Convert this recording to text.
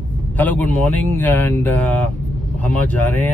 Hello, good morning and हम आज जा रहे हैं।